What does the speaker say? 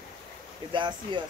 If that serious.